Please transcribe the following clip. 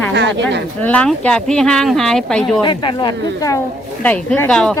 หลังจากที่ห่างหายไปโดน ได้ตลอดคือเก่า ได้คือเก่า